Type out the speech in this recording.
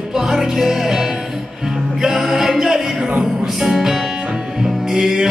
В парке гоняли грусть. И